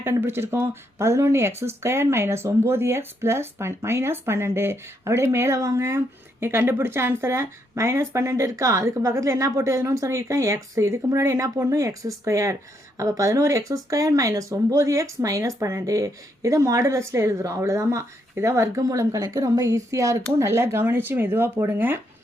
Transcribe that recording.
கண்டுபிடிச்சிருக்கோம்? 11 X square minus 9 X plus minus 12. அப்படியே மேலே வாங்க. நீ கண்டுபிடிச்ச ஆன்சரை மைனஸ் 12 இருக்கா? அதுக்கு பக்கத்தில் என்ன போட்டு எழுதணும்னு சொல்லியிருக்கேன்? எக்ஸ். இதுக்கு முன்னாடி என்ன போடணும்? X square. அப்போ 11 X square minus 9 X minus 12. இதை மாடுலஸில் எழுதுறோம். அவ்வளோதாம்மா. இதான் வர்க்கமூலம் கணக்கு. ரொம்ப ஈஸியாக இருக்கும். நல்லா கவனித்து மெதுவாக போடுங்க.